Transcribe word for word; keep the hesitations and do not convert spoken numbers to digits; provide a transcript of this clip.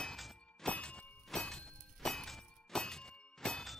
(no speech)